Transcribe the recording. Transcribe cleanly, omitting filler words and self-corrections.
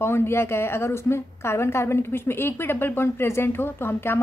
दिया गया है, अगर उसमें कार्बन कार्बन के बीच में एक भी double bond present हो तो हम क्या